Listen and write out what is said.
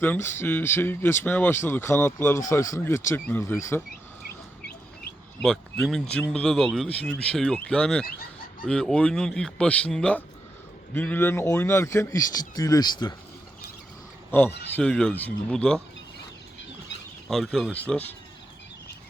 Şeyi geçmeye başladı. Kanatların sayısını geçecek neredeyse. Bak demin cımbıza dalıyordu. Şimdi bir şey yok. Yani oyunun ilk başında birbirlerini oynarken iş ciddileşti. Al şey geldi şimdi bu da arkadaşlar.